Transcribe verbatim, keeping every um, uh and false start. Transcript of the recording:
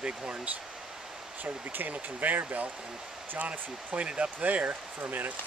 Bighorns sort of became a conveyor belt. And John, if you pointed up there for a minute,